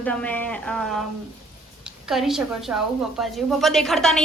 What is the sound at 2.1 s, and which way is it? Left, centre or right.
A woman's voice, centre.